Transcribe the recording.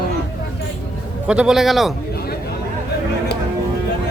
কত বলে গেল?